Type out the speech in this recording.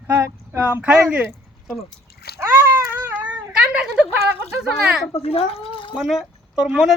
হ্যাঁ, हम খাएंगे, চলো। কামটা কিন্তু ভালো করতেছো না। করতেছি না, মানে তোর মনের।